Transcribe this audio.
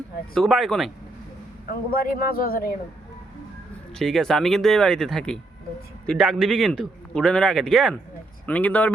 তোকে বাড়ি কোনায়? আঙ্গু বাড়ি মাছ বাজারে এনো। ঠিক আছে, আমি কিন্তু এই বাড়িতে থাকি। তুই ডাক দিবি কিন্তু উঠানের আগে, কেন? আমি কিন্তু আবার।